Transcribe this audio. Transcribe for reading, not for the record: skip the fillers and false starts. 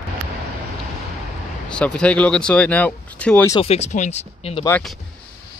So if we take a look inside now, two ISOFIX points in the back.